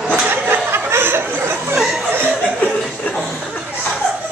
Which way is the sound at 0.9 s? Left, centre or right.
Right.